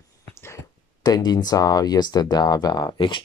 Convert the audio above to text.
Tendința este de a avea.